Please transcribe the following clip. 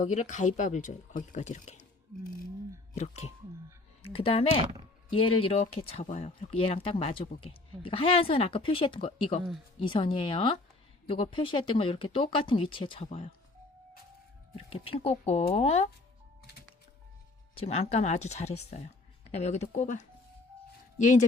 여기를 가위밥을 줘요. 거기까지 이렇게. 이렇게. 그 다음에 얘를 이렇게 접어요. 이렇게 얘랑 딱 마주보게. 이거 하얀 선 아까 표시했던 거 이거 이 선이에요. 요거 표시했던 걸 이렇게 똑같은 위치에 접어요. 이렇게 핀 꽂고 지금 안감 아주 잘했어요. 그 다음에 여기도 꼽아. 얘 이제.